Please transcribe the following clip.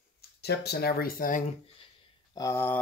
Tips and everything.